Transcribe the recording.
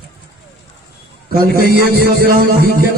कल के 100 ग्राम घी के।